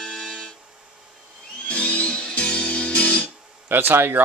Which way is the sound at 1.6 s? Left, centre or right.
Left.